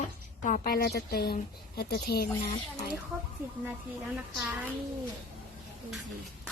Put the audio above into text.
ต่อไปเราจะเทน้ำไปครบ10 นาทีแล้วนะคะ นี่ ดูสิ